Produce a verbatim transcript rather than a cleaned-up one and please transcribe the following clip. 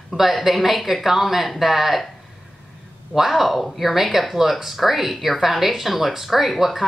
But they make a comment that, wow, your makeup looks great. Your foundation looks great. What kind